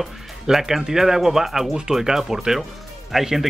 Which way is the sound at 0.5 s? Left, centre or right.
Centre.